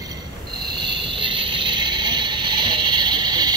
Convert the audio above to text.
(no speech)